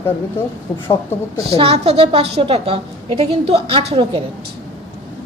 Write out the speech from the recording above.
টাকার ভিতর খুব শক্তপোক্ত। 7500 টাকা। এটা কিন্তু 18 ক্যারেট।